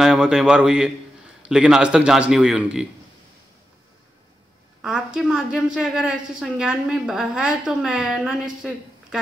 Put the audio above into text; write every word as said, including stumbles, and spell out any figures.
हमें कई बार हुई है, लेकिन आज तक जांच नहीं हुई उनकी। आपके माध्यम से अगर ऐसी संज्ञान में है तो मैं न निश्चित।